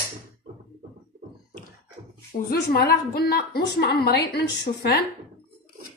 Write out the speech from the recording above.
وزوج ملاعق قلنا مش معمرين من الشوفان.